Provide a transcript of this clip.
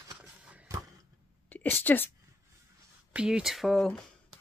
It's just beautiful.